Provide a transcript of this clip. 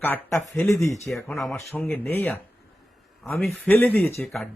কার্ডটা ফেলে দিয়েছি, এখন আমার সঙ্গে নেই আর, আমি ফেলে দিয়েছি কার্ড।